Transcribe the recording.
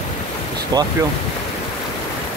Scorpion.